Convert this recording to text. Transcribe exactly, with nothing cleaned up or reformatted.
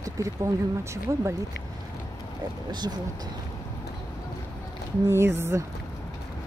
Переполнен мочевой, болит живот. Низ.